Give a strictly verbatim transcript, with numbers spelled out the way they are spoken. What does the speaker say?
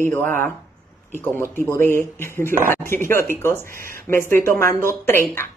Debido a, y con motivo de los antibióticos, me estoy tomando treinta.